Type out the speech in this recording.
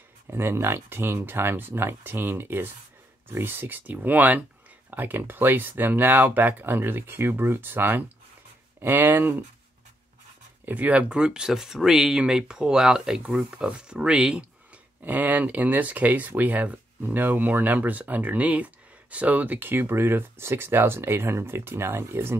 And then 19 times 19 is 361. I can place them now back under the cube root sign. And if you have groups of 3, you may pull out a group of 3. And in this case, we have no more numbers underneath. So the cube root of 6,859 is